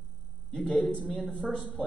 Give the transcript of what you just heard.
You gave it to me in the first place.